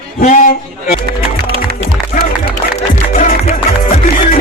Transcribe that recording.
Who.